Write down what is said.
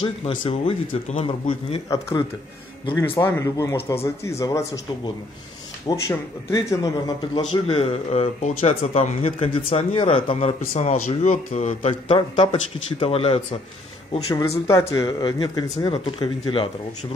Жить, но если вы выйдете, то номер будет не открытый. Другими словами, любой может зайти и забрать все, что угодно. В общем, третий номер нам предложили, получается, там нет кондиционера, там, наверное, персонал живет, тапочки чьи-то валяются. В общем, в результате нет кондиционера, только вентилятор. В общем,